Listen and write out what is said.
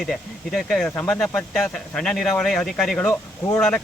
ಇದೆ. ಇದಕ್ಕೆ ಸಂಬಂಧಪಟ್ಟ ಸಣ್ಣ ನೀರಾವರಿ ಅಧಿಕಾರಿಗಳು ಕೂಡಲೇ.